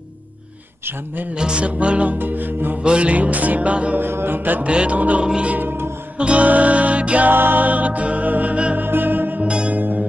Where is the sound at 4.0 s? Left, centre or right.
Right.